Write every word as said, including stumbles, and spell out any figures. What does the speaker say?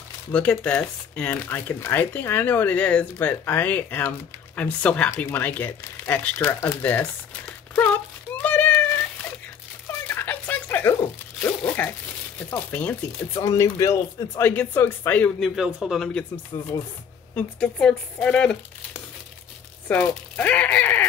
Look at this, and I can, I think I know what it is, but I am, I'm so happy when I get extra of this prop money. Oh my God, I'm so excited. Ooh, ooh, okay. It's all fancy. It's all new bills. It's, I get so excited with new bills. Hold on, let me get some sizzles. I get so excited. So, ah!